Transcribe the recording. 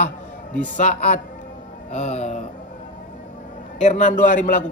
Di saat Ernando Ari melakukan